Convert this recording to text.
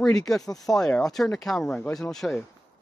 Really good for fire. I'll turn the camera around, guys, and I'll show you.